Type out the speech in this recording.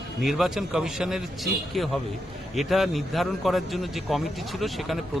নির্বাচন কমিশনের চিফ কে হবে এটা নির্ধারণ করার জন্য যে কমিটি ছিল সেখানে।